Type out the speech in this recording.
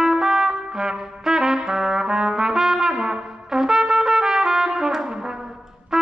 (no speech)